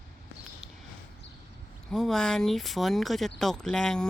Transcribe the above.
เมื่อวานนี้ฝนก็จะตกแรง